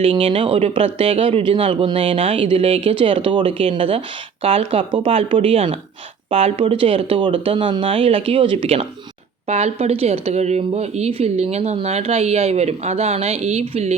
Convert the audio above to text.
ഫില്ലിങ്ങിന് ഒരു പ്രത്യേക രുചി നൽകുന്നതിനായി ഇതിലേക്ക് ചേർത്ത് കൊടുക്കേണ്ടത് 1/4 കപ്പ് പാൽപ്പൊടിയാണ്. പാൽപ്പൊടി ചേർത്ത് കൊടുത്ത് നന്നായി ഇളക്കി യോജിപ്പിക്കണം. പാൽപ്പൊടി ചേർത്ത് കഴിയുമ്പോൾ ഈ ഫില്ലിങ് നന്നായി ഡ്രൈ ആയി വരും. അതാണ് ഈ ഫില്ലിങ്.